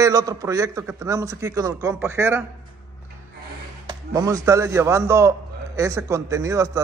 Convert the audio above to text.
El otro proyecto que tenemos aquí con el compa Jera. Vamos a estarles llevando ese contenido hasta